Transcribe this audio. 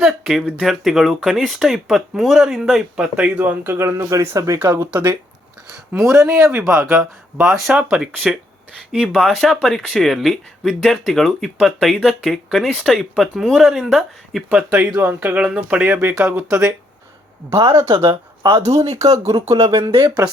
ಇದಕ್ಕೆ ವಿದ್ಯಾರ್ಥಿಗಳು ಕನಿಷ್ಠ 23ರಿಂದ 25 ಅಂಕಗಳನ್ನು ಗಳಿಸಬೇಕಾಗುತ್ತದೆ. ಮೂರನೆಯ ವಿಭಾಗ ಭಾಷಾ ಪರೀಕ್ಷೆ. ಈ ಭಾಷಾ ಪರೀಕ್ಷೆಯಲ್ಲಿ ವಿದ್ಯಾರ್ಥಿಗಳು 25ಕ್ಕೆ ಕನಿಷ್ಠ 23ರಿಂದ 25 ಅಂಕಗಳನ್ನು ಪಡೆಯಬೇಕಾಗುತ್ತದೆ. ಭಾರತದ ಆಧುನಿಕ ಗುರುಕುಲವೆಂದೇ.